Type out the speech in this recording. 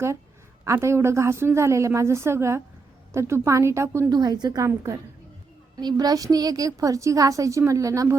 कर. आता एवढं घासून झालेलं माझं सगळं, तर तू पाणी टाकून धुवायचं काम कर. आणि ब्रशनी एक एक फरशी घासायची म्हटलं ना.